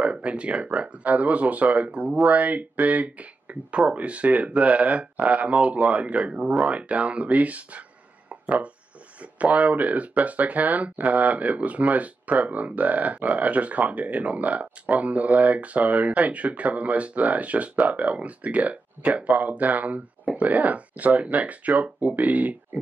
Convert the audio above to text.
Painting over it. There was also a great big, you can probably see it there, mold line going right down the Beast. I've filed it as best I can. It was most prevalent there. I just can't get in on that on the leg, so paint should cover most of that. It's just that bit I wanted to get filed down. But yeah, so next job will be